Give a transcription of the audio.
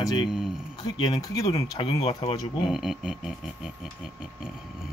아직 얘는 크기도 좀 작은 것 같아가지고.